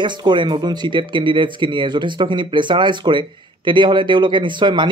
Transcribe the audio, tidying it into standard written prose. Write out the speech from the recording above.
কৰে নতুন চিটেট কেণ্ডিডেটছখিনিয়ে, যথেষ্টখিনি প্ৰেছাৰাইজ কৰে, তেতিয়াহ'লে তেওঁলোকে নিশ্চয় মানি।